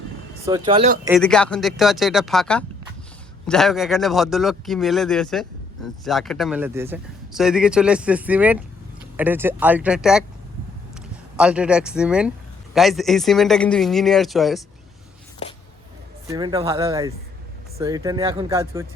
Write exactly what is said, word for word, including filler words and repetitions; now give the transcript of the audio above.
So চলো, এদিকে এখন দেখতে পাচ্ছ এটা ফাঁকা। যাই হোক, এখানে ভদ্রলোক কি মেলে দিয়েছে, জ্যাকেটটা মেলে দিয়েছে। সো এদিকে চলে এসেছে সিমেন্ট, এটা হচ্ছে UltraTech, UltraTech cement. Guys, এই সিমেন্টটা কিন্তু ইঞ্জিনিয়ার চয়েস, সিমেন্টটা ভালো গাইস। সো এটা নিয়ে এখন কাজ করছি।